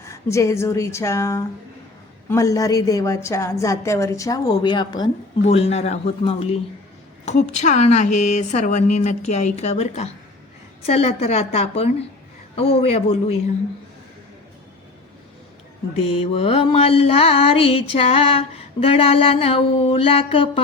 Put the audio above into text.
जेजुरीच्या मल्हारी देवाच्या जात्यावरच्या ओव्या आपण बोलणार आहोत माऊली. खूप छान आहे, सर्वांनी नक्की ऐका बरं का. चला तर आता आपण ओव्या बोलूया. देव मल्हारीच्या गडाला 9 लाख.